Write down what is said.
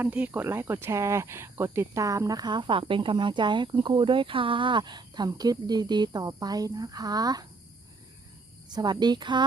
ที่กดไลค์กดแชร์ กดติดตามนะคะ ฝากเป็นกำลังใจให้คุณครูด้วยค่ะทำคลิปดีๆต่อไปนะคะ สวัสดีค่ะ